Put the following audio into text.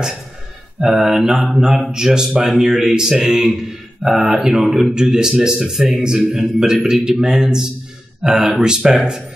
Not just by merely saying, do this list of things, but it demands respect.